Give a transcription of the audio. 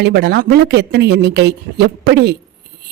வழிபடலாம், விளக்கு எத்தனை எண்ணிக்கை, எப்படி